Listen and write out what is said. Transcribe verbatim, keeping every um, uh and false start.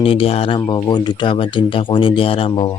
দিয়া আৰম্ভ হ'ব, দুটা বা তিনিটা কণী দিয়া আৰম্ভ হ'ব।